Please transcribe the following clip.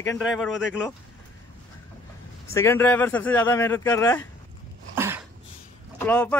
Second driver वो देख लो, second driver सबसे ज़्यादा मेहनत कर रहा है। प्रॉपर।